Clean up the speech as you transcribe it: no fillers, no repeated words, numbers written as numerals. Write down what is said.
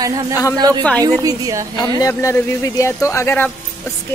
हम लोग फाइनली भी दिया है, हमने अपना रिव्यू भी दिया है। तो अगर आप उसके